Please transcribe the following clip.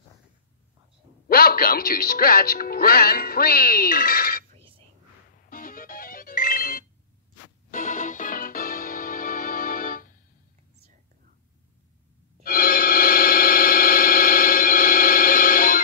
Welcome to Scratch Grand Prix! Freezing. Circle.